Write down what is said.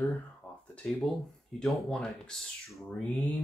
Off the table. You don't want an extreme.